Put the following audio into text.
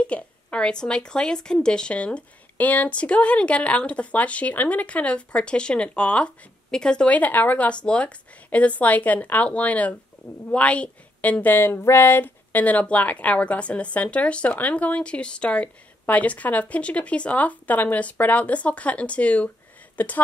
It. Alright, so my clay is conditioned, and to go ahead and get it out into the flat sheet, I'm going to kind of partition it off, because the way the hourglass looks is it's like an outline of white and then red and then a black hourglass in the center. So I'm going to start by just kind of pinching a piece off that I'm going to spread out. This I'll cut into the top.